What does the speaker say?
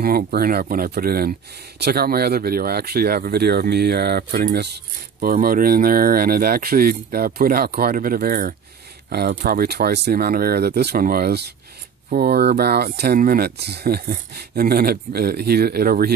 Won't burn up when I put it in. Check out my other video. I actually have a video of me putting this blower motor in there, and it actually put out quite a bit of air. Probably twice the amount of air that this one was, for about 10 minutes. And then it overheated.